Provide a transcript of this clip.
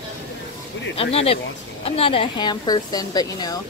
I'm not a ham person, but you know.